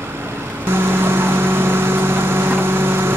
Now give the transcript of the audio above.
(no speech)